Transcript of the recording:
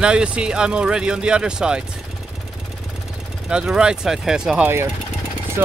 Now you see I'm already on the other side. Now the right side has a higher.